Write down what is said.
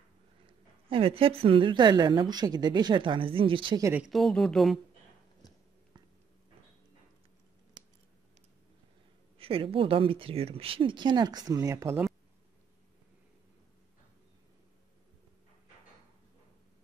Evet, hepsini de üzerlerine bu şekilde beşer tane zincir çekerek doldurdum. Şöyle buradan bitiriyorum. Şimdi kenar kısmını yapalım.